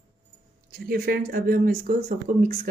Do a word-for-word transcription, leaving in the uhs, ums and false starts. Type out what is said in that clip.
चलिए फ्रेंड्स, अभी हम इसको सबको मिक्स कर।